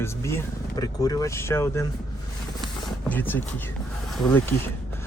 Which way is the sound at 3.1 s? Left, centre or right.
Centre.